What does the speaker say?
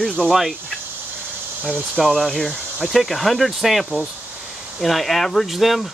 Here's the light I've installed out here. I take 100 samples and I average them.